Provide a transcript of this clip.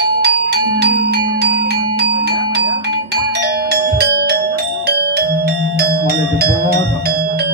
Malih jebos.